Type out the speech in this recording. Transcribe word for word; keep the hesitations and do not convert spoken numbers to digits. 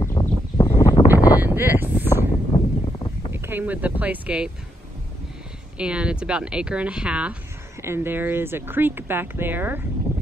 And then this, it came with the Playscape, and it's about an acre and a half, and there is a Creek back there.